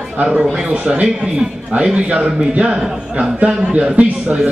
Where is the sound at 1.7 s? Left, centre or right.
Right.